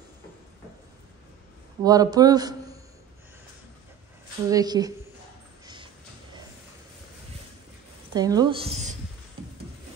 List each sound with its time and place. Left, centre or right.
1.8 s a man's voice: centre
4.5 s a woman's voice: centre
8.1 s a woman's voice: centre